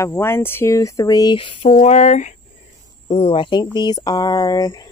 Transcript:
1, 2, 3, 4. Ooh, I think these are